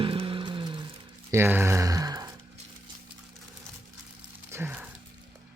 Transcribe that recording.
야. 자.